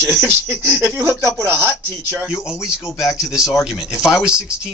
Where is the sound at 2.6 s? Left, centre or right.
Centre.